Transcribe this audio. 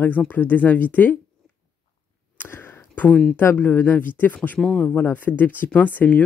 Par exemple, des invités. Pour une table d'invités, franchement, voilà, faites des petits pains, c'est mieux.